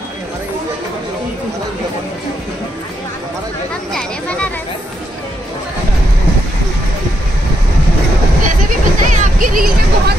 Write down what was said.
हम जा रहे हैं बनारस। वैसे भी पता है आपकी रील में बहुत।